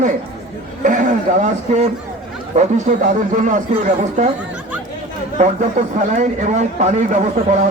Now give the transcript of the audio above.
যারা আজকে অতিষ্ঠ তাদের জন্য আজকে এই ব্যবস্থা, পর্যাপ্ত স্যালাইন এবং পানির ব্যবস্থা করা।